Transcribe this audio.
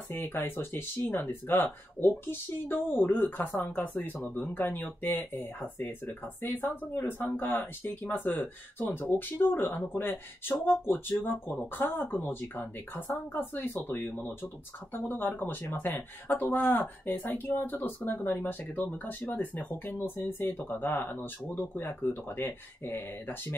正解。そして C なんですが、オキシドール過酸化水素の分解によって、発生する活性酸素による酸化していきます。そうなんですよ。オキシドール、これ、小学校、中学校の化学の時間で過酸化水素というものをちょっと使ったことがあるかもしれません。あとは、最近はちょっと少なくなりましたけど、昔はですね、保健の先生とかが、消毒薬とかで、脱脂綿